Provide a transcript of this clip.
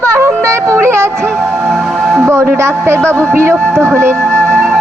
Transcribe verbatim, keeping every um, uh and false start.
বারান্দায় পড়ে আছে। বড় ডাক্তারবাবু বিরক্ত হলেন।